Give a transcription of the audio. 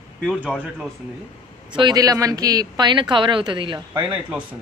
Pure georgette లో వస్తుంది. So ఇది ఇలా మనకి పైన కవర్ అవుతుంది, ఇలా పైన ఇట్లా వస్తుంది.